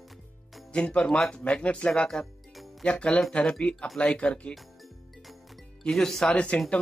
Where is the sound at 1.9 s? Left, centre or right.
Centre.